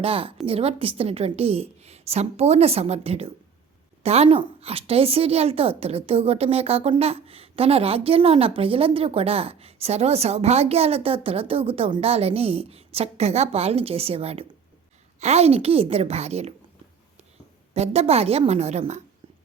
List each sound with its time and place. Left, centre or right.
0.0 s a woman's voice: right
17.7 s a woman's voice: right